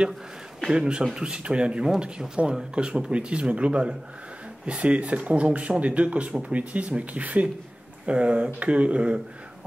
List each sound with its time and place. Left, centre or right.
0.6 s a man's voice: right